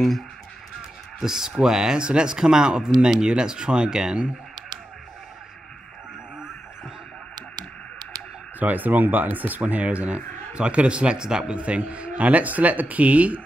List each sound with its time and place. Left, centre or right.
1.2 s speech: centre
8.5 s speech: right; by 11.5 s centre
11.5 s speech: right